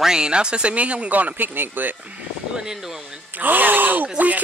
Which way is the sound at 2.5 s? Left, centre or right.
Centre.